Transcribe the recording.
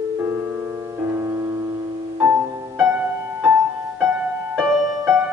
(no speech)